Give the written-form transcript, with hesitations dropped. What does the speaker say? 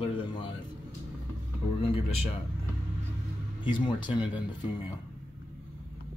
Than live, but we're gonna give it a shot. He's more timid than the female.